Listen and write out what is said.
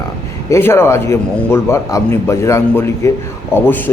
এছাড়াও আজকে মঙ্গলবার, আপনি বজরংবলীকে অবশ্যই।